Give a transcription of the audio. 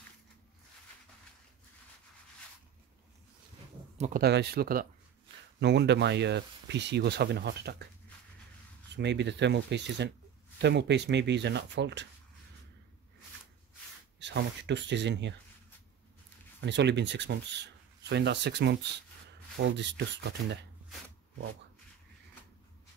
Look at that, guys, look at that. No wonder my PC was having a heart attack. So maybe the thermal paste isn't, thermal paste maybe isn't at fault. It's how much dust is in here. And it's only been 6 months. So in that 6 months, all this dust got in there. Wow.